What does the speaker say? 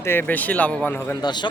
বেশি লাভবান হবেন দর্শক।